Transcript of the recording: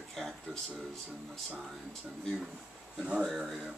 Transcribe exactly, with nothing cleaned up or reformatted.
Cactuses and the signs, and even in our area,